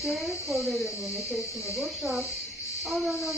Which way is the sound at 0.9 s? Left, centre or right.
Left.